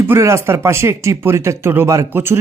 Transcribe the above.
রাস্তার পাশে একটি পরিত্যক্ত ডোবার কচুরি।